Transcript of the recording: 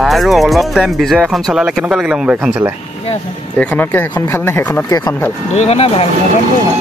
আৰু অলপ টাইম বিজয় এখন চলালে, কেনেকুৱা লাগিলে মোৰ বাইকখন চলাই? এইখনতকৈ সেইখন ভাল নে সেইখনতকৈ এখন ভাল? দুয়োখনে ভাল, মোৰখনটো ভাল।